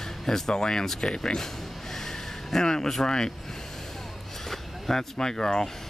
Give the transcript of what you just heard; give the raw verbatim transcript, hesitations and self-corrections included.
Is the landscaping. And I was right. That's my girl.